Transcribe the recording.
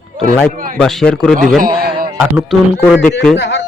তো লাইক বা শেয়ার করে দিবেন, আর নতুন করে দেখতে।